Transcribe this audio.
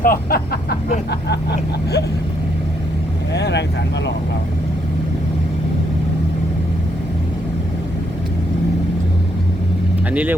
แหมรังสรรค์มาหลอกเรา อันนี้เรียก